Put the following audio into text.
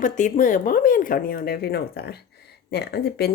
บ่ติดมือบ่แม่นข้าวเหนียวเด้อพี่น้องจ๋าเนี่ยมันจะเป็น